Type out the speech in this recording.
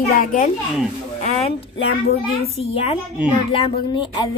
Wagon and Lamborghini Sian, not Lamborghini.